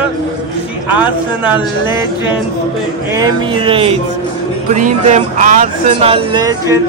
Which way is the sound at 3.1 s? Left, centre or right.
Centre.